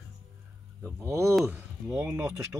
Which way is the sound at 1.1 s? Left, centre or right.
Right.